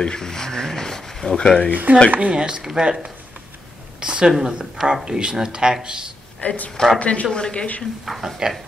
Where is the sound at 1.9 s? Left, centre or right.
Right.